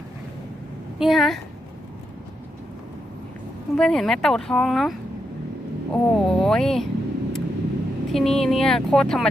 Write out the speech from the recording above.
นี่ฮะ เพื่อนๆเห็นไหมเต่าทองเนาะ โอ้ย ที่นี่เนี่ยโคตรธรรม